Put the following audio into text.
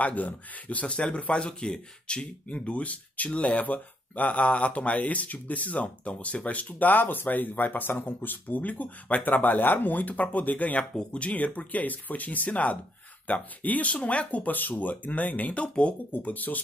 Pagando. E o seu cérebro faz o quê? Te induz, te leva a tomar esse tipo de decisão. Então você vai estudar, você vai passar no concurso público, vai trabalhar muito para poder ganhar pouco dinheiro, porque é isso que foi te ensinado. Tá? E isso não é culpa sua, nem tampouco culpa dos seus